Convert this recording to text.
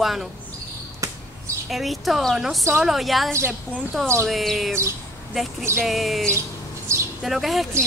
He visto no solo ya desde el punto de lo que es escribir.